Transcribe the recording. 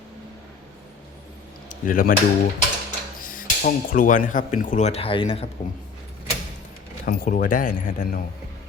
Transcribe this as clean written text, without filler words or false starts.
เดี๋ยวเรามาดู ห้องครัวนะครับ เป็นครัวไทยนะครับผม ทำครัวได้นะฮะด้านนอก